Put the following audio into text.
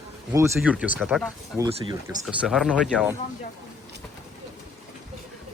Вулиця Юрківська, так? Вулиця Юрківська. Все, гарного дня вам. Вам дякую.